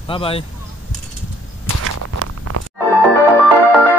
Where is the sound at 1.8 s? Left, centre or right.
Right.